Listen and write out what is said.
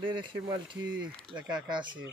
ډېرې ښې مالټې د کاکا صاحب.